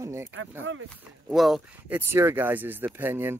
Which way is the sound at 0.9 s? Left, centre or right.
Centre.